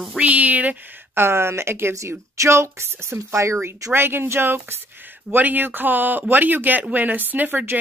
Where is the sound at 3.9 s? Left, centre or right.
Right.